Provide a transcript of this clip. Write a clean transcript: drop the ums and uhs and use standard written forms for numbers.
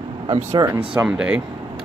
I'm certain someday.